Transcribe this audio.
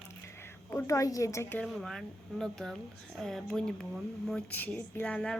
Burada yiyeceklerim var. Noodle, bonibon, mochi. Bilenler.